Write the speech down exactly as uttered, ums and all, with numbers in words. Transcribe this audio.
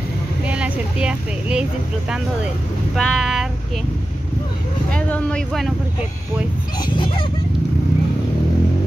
Miren la Cheltilla feliz disfrutando del parque. Eso es muy bueno porque pues.